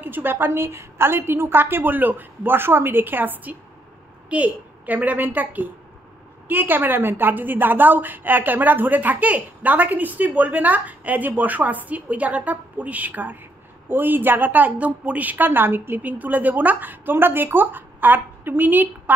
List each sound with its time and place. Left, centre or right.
0.0 s a woman's voice: right
16.0 s a woman's voice: right